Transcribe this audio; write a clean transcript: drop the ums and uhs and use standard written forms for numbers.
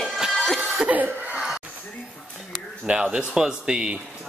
Now this was the